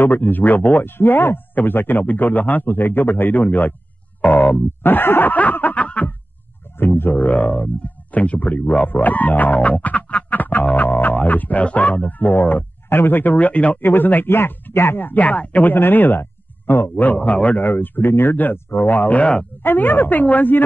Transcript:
Gilbert in his real voice. Yes. It was like, you know, we'd go to the hospital and say, "Hey, Gilbert, how you doing?" And be like, things are pretty rough right now. I was passed out on the floor. And it was like the real, you know, it wasn't like, yes, yes, yes. Right, it wasn't any of that. Oh, well, Howard, I was pretty near death for a while. Yeah. And the other thing was, you know,